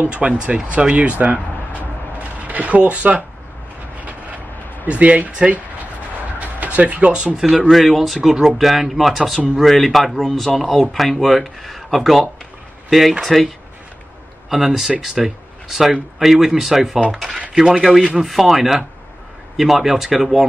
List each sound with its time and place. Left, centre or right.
0.1 s speech: right
4.0 s vehicle: right
4.8 s speech: right
7.6 s speech: centre
13.2 s speech: centre
14.5 s speech: centre